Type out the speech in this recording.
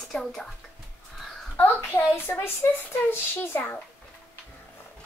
Still dark. Okay, so my sister, she's out.